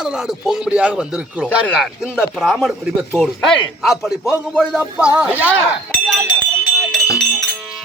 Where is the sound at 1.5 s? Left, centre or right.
Centre.